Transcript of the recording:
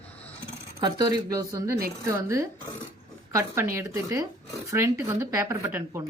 கத்தோரி blouse வந்து நெக்கை வந்து cut பண்ணி எடுத்துட்டு ஃப்ரண்ட்டுக்கு வந்து பேப்பர் பட்டன் போடணும்.